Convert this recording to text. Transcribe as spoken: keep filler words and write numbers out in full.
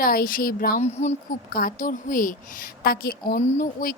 সেই ব্রাহ্মণ খুব কাতর হয়ে তাকে অন্ন ওই।